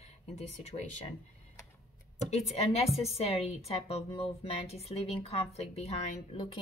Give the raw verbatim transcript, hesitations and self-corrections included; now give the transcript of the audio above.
in this situation. It's a necessary type of movement. It's leaving conflict behind, looking.